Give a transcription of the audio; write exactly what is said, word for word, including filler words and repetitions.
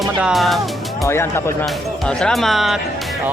Madam. Oh, yan, tapos na. Oh, salamat.